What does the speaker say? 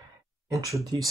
Introduce.